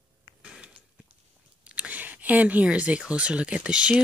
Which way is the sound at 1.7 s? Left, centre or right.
Right.